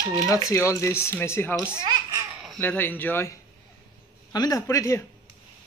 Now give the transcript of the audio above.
We will not see all this messy house. Let her enjoy. Aminda, put it here.